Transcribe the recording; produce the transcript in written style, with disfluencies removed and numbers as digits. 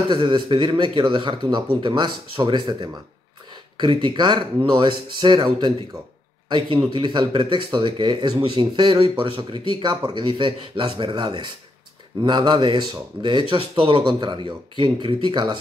Antes de despedirme, quiero dejarte un apunte más sobre este tema. Criticar no es ser auténtico. Hay quien utiliza el pretexto de que es muy sincero y por eso critica, porque dice las verdades. Nada de eso. De hecho, es todo lo contrario. Quien critica las